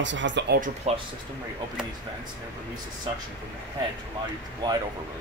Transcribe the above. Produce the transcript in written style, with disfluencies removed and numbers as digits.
Also has the UltraPlush system where you open these vents and it releases suction from the head to allow you to glide over really